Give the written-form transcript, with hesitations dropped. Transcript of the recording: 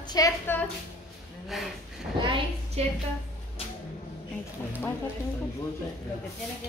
Chetos. Nice, chetos. Lo que tiene que